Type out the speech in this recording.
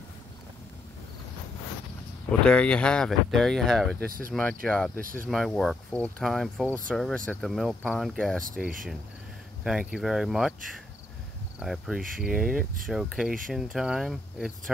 Well, there you have it. There you have it. This is my job. This is my work. Full-time, full service at the Mill Pond gas station. Thank you very much. I appreciate it. Showcation time. It's